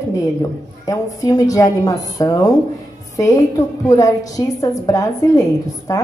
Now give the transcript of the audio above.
Vermelho. É um filme de animação feito por artistas brasileiros, tá?